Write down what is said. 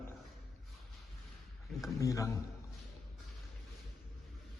นี่ก็มีรัง